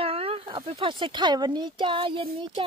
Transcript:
เอาไปผัดใส่ไข่วันนี้จ้า เย็นนี้จ้า